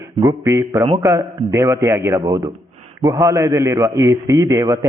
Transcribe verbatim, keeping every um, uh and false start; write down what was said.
ಗುಪ್ಪಿ ಪ್ರಮುಖ ದೇವತೆಯಾಗಿರಬಹುದು. ಗುಹಾಲಯದಲ್ಲಿರುವ ಈ ಸ್ತ್ರೀ ದೇವತೆ.